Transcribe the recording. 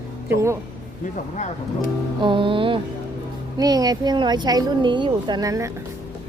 ถึง มี2500กับ26 อ๋อ นี่ไงพี่น้อยใช้รุ่นนี้อยู่ตอนนั้นน่ะ